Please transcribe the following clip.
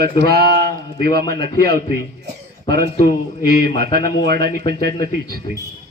વધવા દેવામાં નથી આવતી, પરંતુ એ માતાના મુવાડાની પંચાયત નથી ઈચ્છતી.